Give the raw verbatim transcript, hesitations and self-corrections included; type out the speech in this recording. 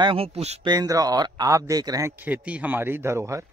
मैं हूं पुष्पेंद्र और आप देख रहे हैं खेती हमारी धरोहर।